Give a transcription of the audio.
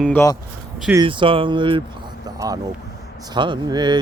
지상을 받아놓고 산에.